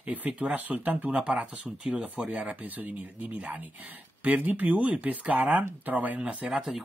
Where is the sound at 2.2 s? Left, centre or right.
Right.